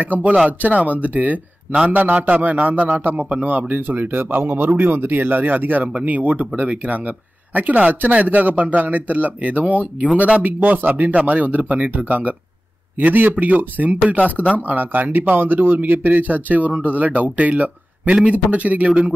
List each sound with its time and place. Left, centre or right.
0.0 s a man's voice: right